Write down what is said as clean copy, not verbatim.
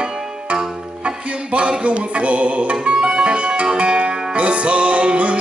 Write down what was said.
que embargam a voz das almas.